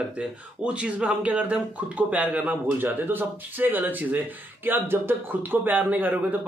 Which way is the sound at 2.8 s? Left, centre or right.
Right.